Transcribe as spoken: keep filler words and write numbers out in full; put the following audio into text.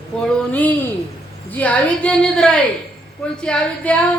पळूनी. जी अविद्या निद्रा आहे, कोणची अविद्या?